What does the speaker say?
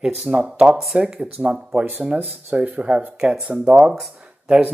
It's not toxic, it's not poisonous. So if you have cats and dogs, there's